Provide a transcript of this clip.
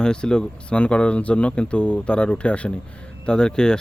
হয়েছিল স্নান করার জন্য, কিন্তু তারা আর উঠে আসেনি। তাদেরকে।